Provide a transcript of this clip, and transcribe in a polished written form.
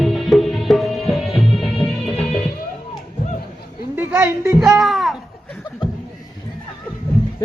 Indica, Indica.